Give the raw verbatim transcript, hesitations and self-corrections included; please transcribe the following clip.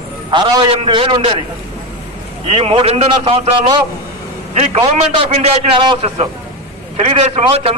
అరవై ఎనిమిది వేలు ఉండేది. ఈ మూడు రెండున్నర సంవత్సరాల్లో ఈ గవర్నమెంట్ ఆఫ్ ఇండియా ఇచ్చిన అనాలిసిస్ తెలుగుదేశము చంద్ర.